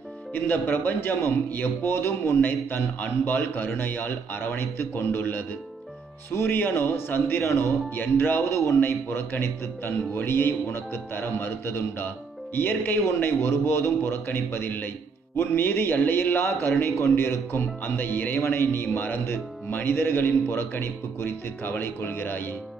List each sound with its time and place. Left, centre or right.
0.3 s speech: left
8.4 s speech: left
8.7 s speech: left